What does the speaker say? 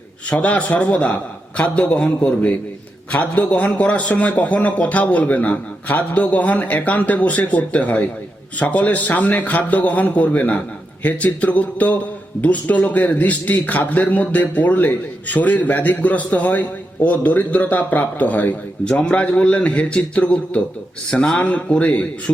সদা সর্বদা খাদ্য গ্রহণ করবে। খাদ্য গ্রহণ করার সময় কখনো কথা বলবে না। খাদ্য গ্রহণ একান্তে বসে করতে হয়, সকলের সামনে খাদ্য গ্রহণ করবে না। হে চিত্রগুপ্ত, দুষ্ট লোকের দৃষ্টি খাদ্যের মধ্যে পড়লে শরীর ব্যাধিগ্রস্ত হয় ও দরিদ্রতা প্রাপ্ত হয়। যমরাজ বললেন, হে চিত্রগুপ্ত, স্নান করে।